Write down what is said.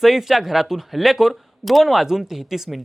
सैफच्या घरातून हल्लेखोर 2 वाजून 33.